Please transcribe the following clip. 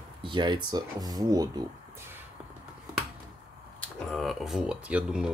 Яйца в воду. Вот, я думаю,